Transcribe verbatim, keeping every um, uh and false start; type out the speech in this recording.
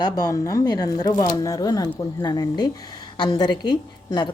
బాగున్నాం, మీరందరూ బాగున్నారు అని అనుకుంటున్నానండి. అందరికీ నరక.